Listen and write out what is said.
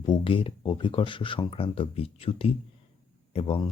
বুগের অভিকর্ষ সংক্রান্ত বিচ্যুতি এবং